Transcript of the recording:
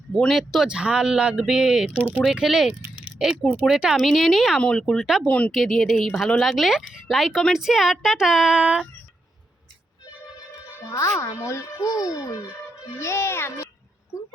বোনের তো ঝাল লাগবে কুরকুরে খেলে। এই কুরকুরেটা আমি নিয়ে নিই, আমল কুলটা বোনকে দিয়ে দেই। ভালো লাগলে like, comment, share. Tata. Wow, Amul কুল! ইয়ে, আমি।